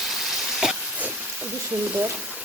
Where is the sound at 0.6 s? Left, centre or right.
Centre.